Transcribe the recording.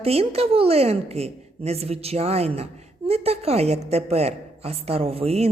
Хатинка в Оленки незвичайна, не така, як тепер, а старовинна.